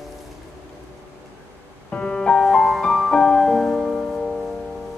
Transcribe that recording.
(no speech)